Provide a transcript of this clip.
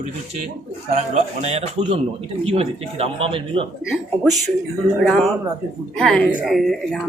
দিচ্ছে তারা, মানে একটা সৌজন্য, এটা কীভাবে দেখছে? কি রামবামের মিলন? হ্যাঁ, অবশ্যই রাম, হ্যাঁ, রাম।